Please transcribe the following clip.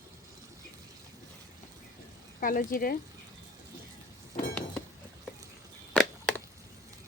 কালো জিরে।